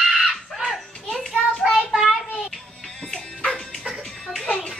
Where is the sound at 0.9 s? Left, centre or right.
Centre.